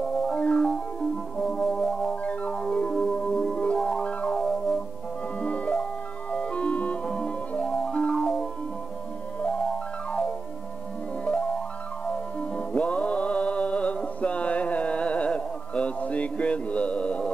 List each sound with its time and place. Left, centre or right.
0.0 s music: centre
4.3 s music: centre
5.4 s music: left